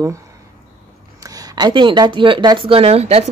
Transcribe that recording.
I think that that's gonna